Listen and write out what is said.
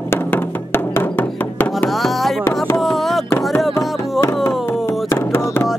मलाई पाप गर्यो बाबु हो झुटो।